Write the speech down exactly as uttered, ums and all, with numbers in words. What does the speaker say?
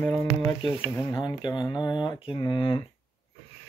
لك سفنهان كمانا يأكنون.